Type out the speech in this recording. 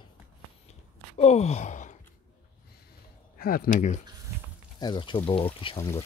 Oh! Hát megint ez a csobogó kis hangos.